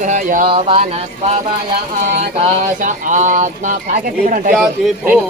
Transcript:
వనస్పతయ ఆకాశ ఆత్మ ప్యాకెట్లు కూడా ఉంటాయి.